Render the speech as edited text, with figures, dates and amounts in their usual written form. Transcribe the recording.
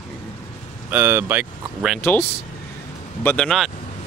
Bike rentals, but they're not.